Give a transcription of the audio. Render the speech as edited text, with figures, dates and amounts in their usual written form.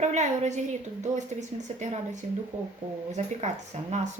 Відправляю розігріту до 180 градусів духовку запікатися на